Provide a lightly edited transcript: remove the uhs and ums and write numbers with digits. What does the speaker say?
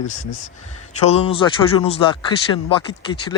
Çoluğunuzla çocuğunuzla kışın vakit geçirilebilir.